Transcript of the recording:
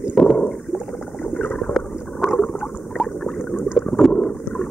(no speech)